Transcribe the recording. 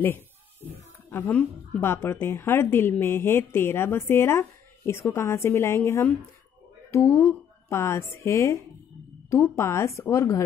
ले। अब हम बा पढ़ते हैं। हर दिल में है तेरा बसेरा, इसको कहाँ से मिलाएंगे हम? तू पास है, तू पास और घर।